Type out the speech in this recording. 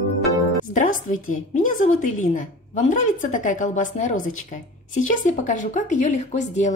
Здравствуйте, меня зовут Элина. Вам нравится такая колбасная розочка? Сейчас я покажу, как ее легко сделать.